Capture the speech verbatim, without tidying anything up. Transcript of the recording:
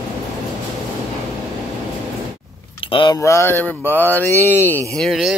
All right, everybody, here it is.